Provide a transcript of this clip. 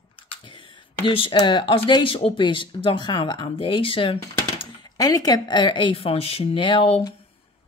Dus als deze op is, dan gaan we aan deze. En ik heb er een van Chanel.